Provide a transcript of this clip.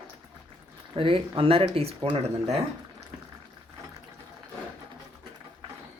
ഒരു 1.5 ടീസ്പൂൺ ഇടുന്നുണ്ട്.